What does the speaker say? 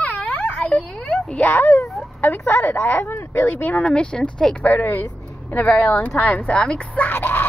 Are you? Yes, I'm excited. I haven't really been on a mission to take photos in a very long time, so I'm excited.